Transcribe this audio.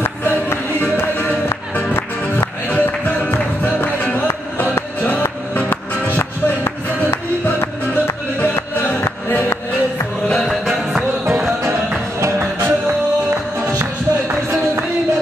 Yuragim harakatdan to'xtamayman onajon. Shoshmay tursin g'iybatimni qilganlar, zo'rlaridan zo'r bo'laman onajon. Shoshmay tursin.